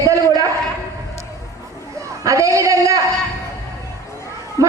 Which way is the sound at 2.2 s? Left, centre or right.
Right.